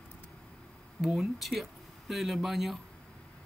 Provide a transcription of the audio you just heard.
4 triệu. Đây là bao nhiêu?